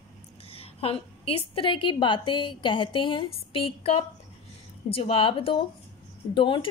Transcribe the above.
हम इस तरह की बातें कहते हैं। स्पीक अप, जवाब दो। डोंट।